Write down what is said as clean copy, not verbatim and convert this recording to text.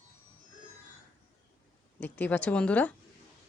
দেখতেই পাচ্ছ বন্ধুরা।